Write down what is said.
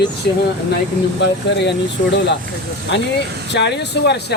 सिंह नाईक निंबाळकर यांनी सोडवला आणि 40 वर्षा.